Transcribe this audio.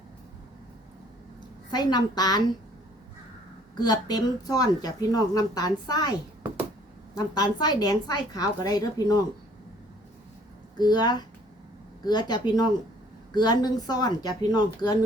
ใส่น้ำตาล เกือบเต็มช้อนจ้ะพี่น้องน้ำตาลทราย น้ำตาลทรายแดงทรายขาวก็ได้เด้อพี่น้อง เกลือ เกลือจ้ะพี่น้อง เกลือ1 ช้อนจ้ะพี่น้องเกลือ